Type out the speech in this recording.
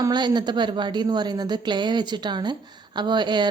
നമ്മളെ ഇന്നത്തെ പരിപാടി എന്ന് പറയുന്നത് ക്ലേ വെച്ചിട്ടാണ്. അപ്പോൾ